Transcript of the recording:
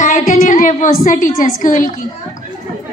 అయితే నేను రేపు వస్తా టీచర్ స్కూల్కి.